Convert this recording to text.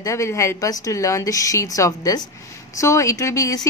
Will help us to learn the sheets of this. So it will be easy.